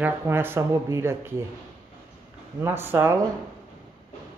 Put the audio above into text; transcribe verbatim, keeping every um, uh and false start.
Já com essa mobília aqui na sala.